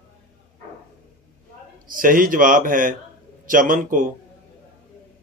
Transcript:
सही जवाब है चमन को।